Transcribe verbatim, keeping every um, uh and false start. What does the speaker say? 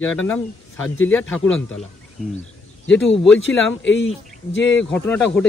জায়গাটার নাম সাতজেলিয়া ঠাকুরানতলা। যেটু বলছিলাম, এই যে ঘটনাটা ঘটে।